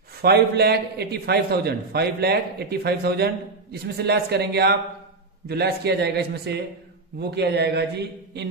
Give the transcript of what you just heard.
5,85,000, 5,85,000 इसमें से लेस करेंगे आप, जो लेस किया जाएगा इसमें से वो किया जाएगा जी।